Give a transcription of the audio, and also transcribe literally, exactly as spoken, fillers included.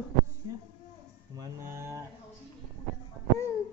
Ya. Kemana?